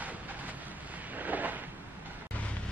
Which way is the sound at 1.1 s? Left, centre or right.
Right.